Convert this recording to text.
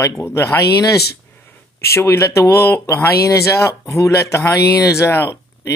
Like the hyenas? Should we let the hyenas out? Who let the hyenas out?